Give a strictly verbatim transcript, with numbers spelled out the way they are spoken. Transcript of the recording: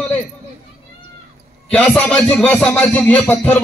क्या सामाजिक वह सामाजिक, ये पत्थर।